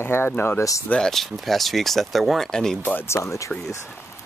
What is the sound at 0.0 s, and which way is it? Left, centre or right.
Speech, left.